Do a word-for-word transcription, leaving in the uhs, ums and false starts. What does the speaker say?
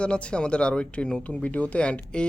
জানাচ্ছি আমাদের আরও একটি নতুন ভিডিওতে। অ্যান্ড এই